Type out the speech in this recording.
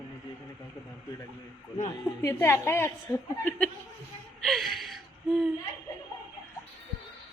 এ তো একাই আছে।